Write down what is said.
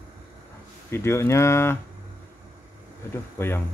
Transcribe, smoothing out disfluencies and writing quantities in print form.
Videonya, aduh goyang.